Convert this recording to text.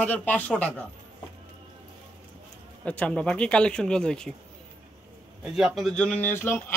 1500 টাকা। আচ্ছা, আমরা বাকি কালেকশনগুলো দেখি। এই যে আপনাদের জন্য নিয়ে আসলাম।